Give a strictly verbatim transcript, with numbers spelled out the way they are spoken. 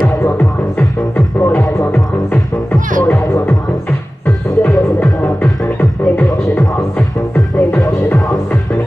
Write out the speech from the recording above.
Eyes on us. All eyes on us. All eyes on us. See the boys in the club, they watching us. They watching us.